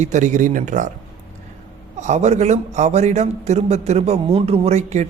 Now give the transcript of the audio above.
தருகிறேன் என்றார். அவர்களும் அவரிடம் திரும்ப திரும்ப 3 முறை.